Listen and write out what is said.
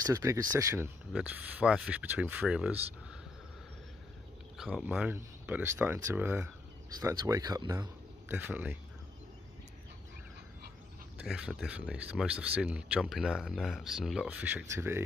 Still, it's been a good session. We've had 5 fish between 3 of us. Can't moan, but they're starting to wake up now. Definitely. Definitely, definitely. It's the most I've seen jumping out and that. I've seen a lot of fish activity.